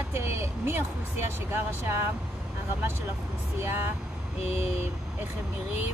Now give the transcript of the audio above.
מי האוכלוסייה שגרה שם, הרמה של האוכלוסייה, איך הם נראים.